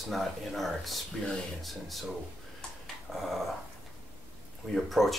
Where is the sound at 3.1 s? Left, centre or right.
Centre.